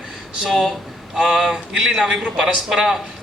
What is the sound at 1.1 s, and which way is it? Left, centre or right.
A man's voice, centre.